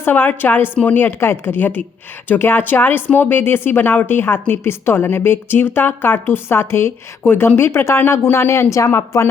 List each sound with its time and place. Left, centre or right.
0.0 s a woman's voice: left
1.2 s a woman's voice: left
3.8 s a woman's voice: left
4.0 s a woman's voice: left
8.7 s a woman's voice: left